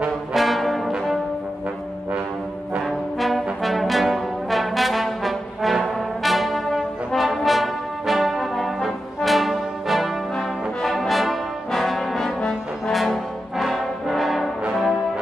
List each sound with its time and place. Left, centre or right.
0.3 s brass instrument: centre
2.8 s brass instrument: centre
12.4 s brass instrument: centre
12.9 s brass instrument: centre